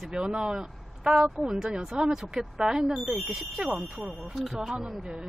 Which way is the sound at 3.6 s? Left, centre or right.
Right.